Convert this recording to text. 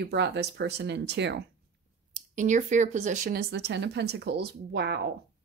You brought this person in too. In your fear position is the Ten of Pentacles. Wow.